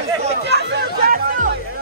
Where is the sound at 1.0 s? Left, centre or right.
Right.